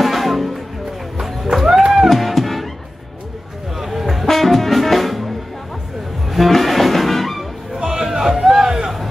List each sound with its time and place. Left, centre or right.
0.0 s music: centre
1.2 s run: centre
1.9 s music: centre
3.7 s vehicle: centre
4.3 s music: centre
7.8 s a sound: centre